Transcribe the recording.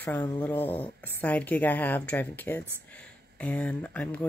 From a little side gig I have driving kids, and I'm going.